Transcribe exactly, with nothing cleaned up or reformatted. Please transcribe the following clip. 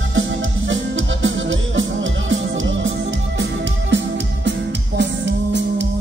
Ahí está mis amigos, están bailando, saludos. Pasó.